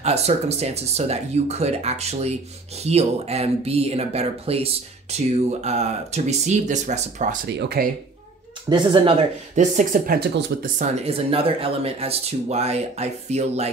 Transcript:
circumstances so that you could actually heal and be in a better place to receive this reciprocity, okay? This is another, this Six of Pentacles with the Sun is another element as to why I feel like